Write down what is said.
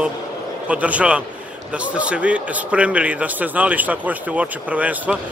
Podržavam da ste se vi spremili, da ste znali šta hoćete uoči prvenstva.